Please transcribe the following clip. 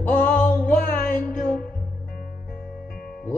All wind up.